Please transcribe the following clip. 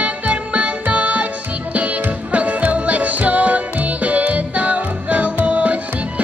Гармоночки, ох, золоченые да уголочки.